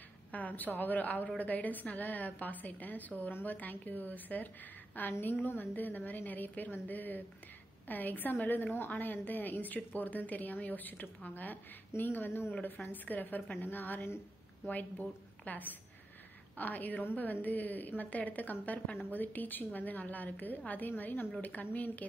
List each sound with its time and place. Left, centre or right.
0.3 s a woman's voice: left
5.2 s a woman's voice: left
12.8 s a woman's voice: left